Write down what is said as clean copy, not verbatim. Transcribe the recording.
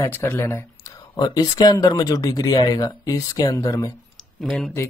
Match कर लेना है। और इसके अंदर में जो डिग्री आएगा, इसके अंदर में मैं देख।